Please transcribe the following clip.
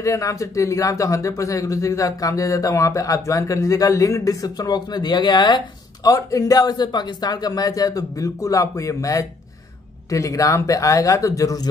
नाम से टेलीग्राम से 100% एक्यूरेसी के साथ काम दिया जाता है, वहां पे आप ज्वाइन कर लीजिएगा, link description box में दिया गया है। और इंडिया वर्सेस पाकिस्तान का मैच है तो बिल्कुल आपको ये मैच टेलीग्राम पे आएगा, तो जरूर।